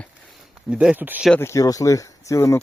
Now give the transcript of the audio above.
І десь тут ще такі росли цілими.